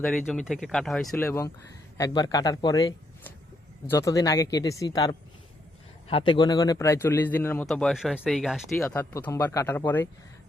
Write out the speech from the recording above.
এই জমি থেকে কাটা হয়েছিল এবং একবার কাটার পরে যতদিন আগে কেটেছি তার হাতে গনে গনে প্রায় 40 দিনের মতো বয়স হয়েছে এই ঘাসটি। অর্থাৎ প্রথমবার কাটার পরে।